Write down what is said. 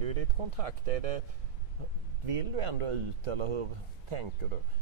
I ditt kontrakt. Vill du ändå ut eller hur tänker du?